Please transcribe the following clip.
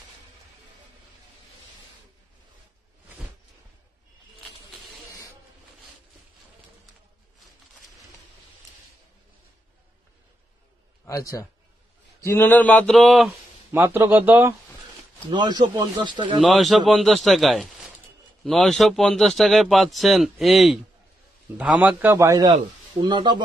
আচ্ছা, চিননের মাত্র মাত্র কত? 950 টাকা। 950 টাকায়, 950 টাকায় পাচ্ছেন এই ধামাক্কা ভাইরাল। উন্নাটা।